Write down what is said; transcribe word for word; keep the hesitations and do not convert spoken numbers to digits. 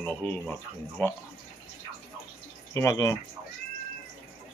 の風磨くんは、風磨くん。